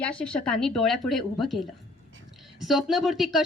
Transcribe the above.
या शिक्षकांनी डोळ्यापुढे उभं केलं. स्वप्नपूर्ती.